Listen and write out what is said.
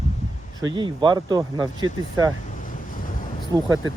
Що їй варто навчитися слухати.